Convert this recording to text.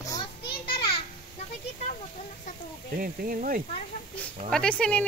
Austin, tara! Nakikita mo ito nasa tubig. Tingin, tingin, May. Para siyang fish. Pati si Nini.